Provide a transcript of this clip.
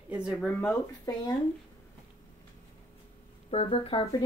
Is a remote fan, Berber carpeting.